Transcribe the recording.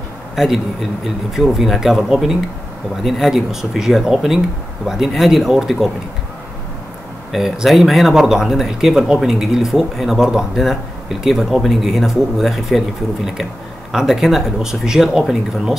ادي ال inferior vena caval opening، وبعدين ادي ال esophageal opening، وبعدين ادي ال aortic opening. زي ما هنا برضو عندنا ال caval opening دي اللي فوق، هنا برضو عندنا ال caval opening هنا فوق وداخل فيها ال inferior vena cava. عندك هنا ال esophageal opening في النص.